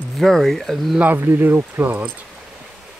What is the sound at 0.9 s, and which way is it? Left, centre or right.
Speech, right.